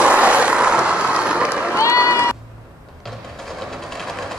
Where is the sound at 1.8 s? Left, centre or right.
Left.